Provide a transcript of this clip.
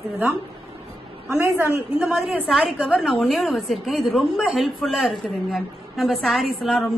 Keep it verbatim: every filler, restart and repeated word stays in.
இதுதான் அமேசான். இந்த மாதிரி சாரி கவர் நான் ஒன்னே ஒன்று வச்சிருக்கேன். இது ரொம்ப ஹெல்ப்ஃபுல்லா இருக்குதுங்க. நம்ம சாரீஸ் எல்லாம் ரொம்ப.